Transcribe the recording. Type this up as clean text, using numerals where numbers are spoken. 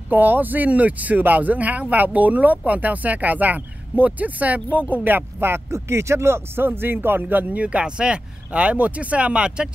Có zin lịch sử bảo dưỡng hãng và 4 lốp còn theo xe cả dàn. Một chiếc xe vô cùng đẹp và cực kỳ chất lượng, sơn zin còn gần như cả xe. Đấy, một chiếc xe mà chắc.